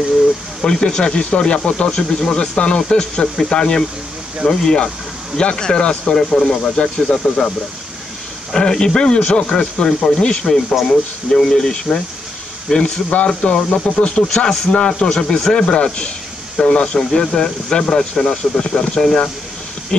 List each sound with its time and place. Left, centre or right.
0.6 s speech: centre
8.5 s speech: centre
10.5 s speech: centre
18.9 s speech: centre
19.9 s speech: left